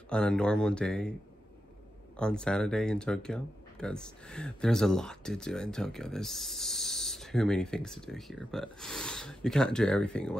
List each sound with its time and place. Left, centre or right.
0.1 s speech: centre
2.1 s speech: centre